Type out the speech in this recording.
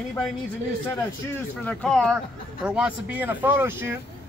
Anybody needs a new set of shoes for their car or wants to be in a photo shoot,